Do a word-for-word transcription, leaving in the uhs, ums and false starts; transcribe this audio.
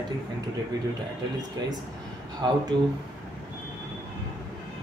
And today video title is guys, how to.